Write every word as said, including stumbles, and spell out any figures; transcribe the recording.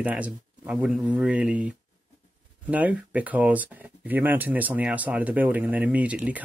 That is, a, I wouldn't really know, because if you're mounting this on the outside of the building and then immediately